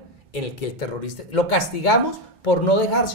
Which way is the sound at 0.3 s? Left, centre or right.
Left.